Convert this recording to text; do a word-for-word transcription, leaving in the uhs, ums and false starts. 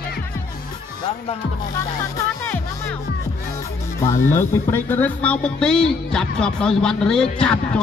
ដឹងដឹងទៅមក បាទលើកពីព្រេងរិនមកមុខទីចាប់ជាប់ដោយសវណ្ណរាចាប់ជាប់។